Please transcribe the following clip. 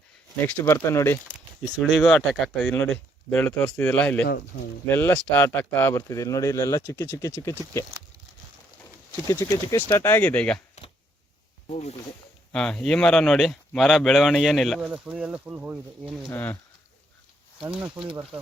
Next ಬರ್ತಾ ನೋಡಿ, ಈ ಸುಳಿಗೂ ಅಟ್ಯಾಕ್ ಆಗ್ತದೆ. ಇಲ್ಲಿ ನೋಡಿ, ಬೆರಳು ತೋರಿಸ್ತಿದಿಲ್ಲ ಇಲ್ಲಿ. ಇಲ್ಲೆಲ್ಲ ಸ್ಟಾರ್ಟ್ ಆಗ್ತಾ ಬರ್ತಿದೆ. ಇಲ್ಲಿ ನೋಡಿ, ಇಲ್ಲೆಲ್ಲ ಚುಕ್ಕಿ ಚುಕ್ಕಿ ಚುಕ್ಕಿ ಚುಕ್ಕೆ ಚುಕ್ಕಿ ಚುಕ್ಕಿ ಚುಕ್ಕಿ ಸ್ಟಾರ್ಟ್ ಆಗಿದೆ ಈಗ. ಹೋಗ್ಬಿಟ್ಟಿದೆ. ಹಾಂ, ಈ ಮರ ನೋಡಿ, ಮರ ಬೆಳವಣಿಗೆ ಏನಿಲ್ಲ. ಎಲ್ಲ ಸುಳಿ ಎಲ್ಲ ಫುಲ್ ಹೋಗಿದೆ, ಏನು ಇಲ್ಲ. ಸಣ್ಣ ಸುಳಿ ಬರ್ತಾ.